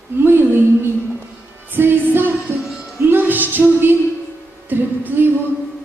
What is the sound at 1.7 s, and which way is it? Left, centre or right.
Speech, right.